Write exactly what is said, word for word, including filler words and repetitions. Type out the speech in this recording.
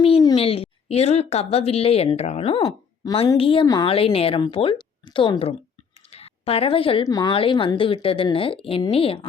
பூமியின் மேல் இருள் கவ்வவில்லை என்றாலும் மங்கிய மாலை நேரம் போல் தோன்றும். பறவைகள் மாலை வந்துவிட்டதுன்னு எண்ணி.